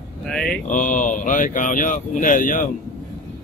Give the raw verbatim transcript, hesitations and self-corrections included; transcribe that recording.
Đấy. Ờ, đây cào nhá, không vấn đề gì nhá.